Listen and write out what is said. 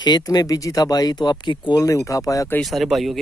खेत में बिजी था भाई, तो आपकी कॉल नहीं उठा पाया। कई सारे भाइयों के।